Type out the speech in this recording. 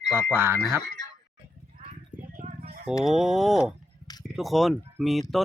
กว่าๆนะครับ โอ้ ทุกคนมีต้น